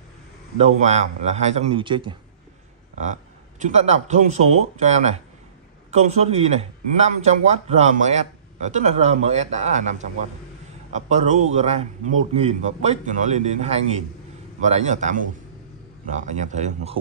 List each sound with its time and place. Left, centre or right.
0.6 s a man's voice: right